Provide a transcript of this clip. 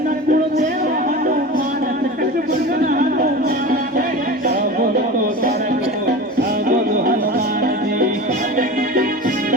કુળદેવ હનુમાન, કષ્ટભંજન હનુમાન. બોલો તો તારક બોલો હનુમાનજી.